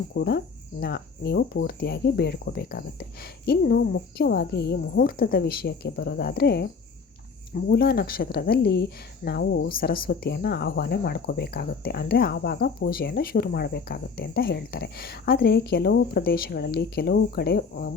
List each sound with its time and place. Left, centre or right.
0.1 s speech: left